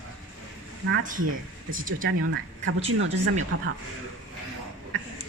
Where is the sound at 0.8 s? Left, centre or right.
Right.